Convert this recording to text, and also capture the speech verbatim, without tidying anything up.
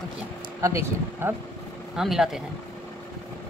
किया। अब देखिए, अब हम मिलाते हैं।